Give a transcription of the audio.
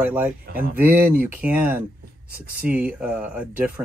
Bright light, and then you can see a difference.